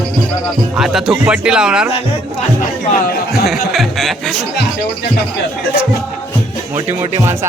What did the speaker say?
आता थुकपट्टी लावणार. मोठी मोठी माणसं.